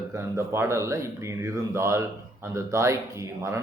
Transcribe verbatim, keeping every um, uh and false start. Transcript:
இந்த பாடலில் இப்படி இருந்தால் அந்த தாய்க்கு மரண.